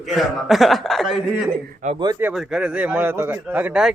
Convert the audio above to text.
હા, ગોતીએ પછી ઘરે જઈએ, મળે તો. ડાયરેક્ટ.